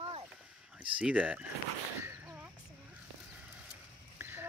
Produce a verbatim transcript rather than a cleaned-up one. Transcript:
I see that.